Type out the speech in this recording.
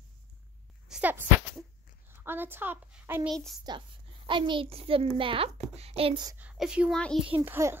Step 7. On the top, I made stuff. I made the map, and if you want, you can put